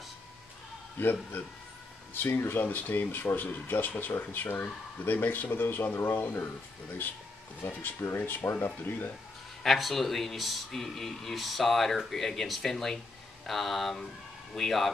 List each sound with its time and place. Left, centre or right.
1.0 s speech: left
8.0 s speech: left
8.5 s speech: left
9.6 s speech: centre